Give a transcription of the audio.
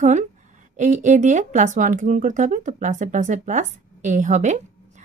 এখন এই এ দিয়ে প্লাস ওয়ানকে গুণ করতে হবে, তো প্লাসে প্লাসে প্লাস এ হবে।